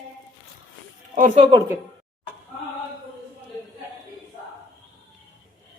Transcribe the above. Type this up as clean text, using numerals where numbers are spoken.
ഓർക്കോ കൊടുക്ക്.